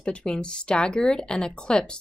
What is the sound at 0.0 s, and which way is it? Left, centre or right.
Speech, left.